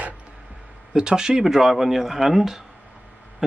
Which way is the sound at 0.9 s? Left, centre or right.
Centre.